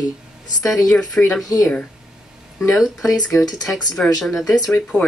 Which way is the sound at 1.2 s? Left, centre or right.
Centre.